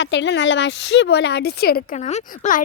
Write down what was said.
അത്രയും നല്ല മഷി പോലെ അടിച്ചെടുക്കണം. നമ്മൾ.